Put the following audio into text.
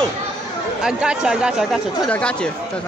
I got you, I got you, I got you. I got you.